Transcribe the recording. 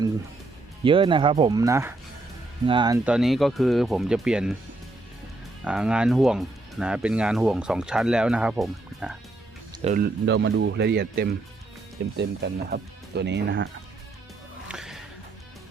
เยอะนะครับผมนะ งานตอนนี้ก็คือผมจะเปลี่ยน งานห่วงนะเป็นงานห่วง2ชั้นแล้วนะครับผมนะ เดี๋ยวเรามาดูรายละเอียดเต็ม เต็มกันนะครับ ตัวนี้นะฮะ